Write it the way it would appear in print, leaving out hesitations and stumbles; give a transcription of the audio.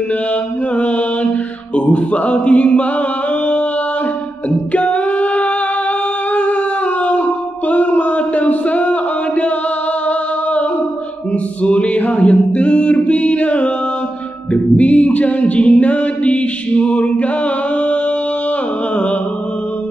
Kenangan. Oh Fatimah, engkau permata saadah, solehah yang terbina demi janji nanti syurga.